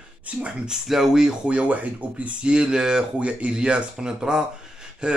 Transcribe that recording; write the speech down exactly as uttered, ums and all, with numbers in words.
سي محمد السلاوي، خويا واحد officiel، خويا الياس قنيطره.